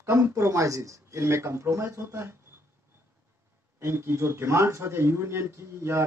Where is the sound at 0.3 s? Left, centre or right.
Right.